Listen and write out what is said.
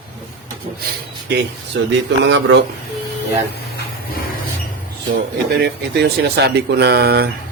Okay, so dito mga bro, ayan. So ito yung sinasabi ko na.